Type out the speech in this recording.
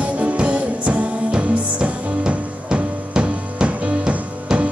The good times stop.